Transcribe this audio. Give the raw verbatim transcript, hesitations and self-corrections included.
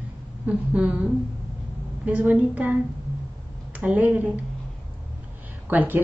Uh-huh. Es bonita, alegre. Cualquier